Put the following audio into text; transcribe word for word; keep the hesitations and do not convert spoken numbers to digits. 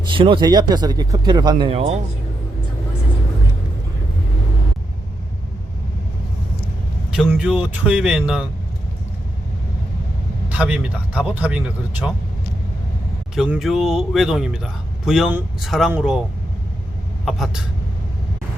신호 대기 앞에서 이렇게 커피를 받네요. 경주 초입에 있는 탑입니다. 다보탑인가 그렇죠? 경주 외동입니다. 부영 사랑으로 아파트.